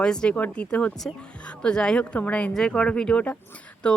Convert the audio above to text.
Voice record দিতে হচ্ছে। তো যাই হোক, তোমরা এনজয় করো ভিডিওটা। তো।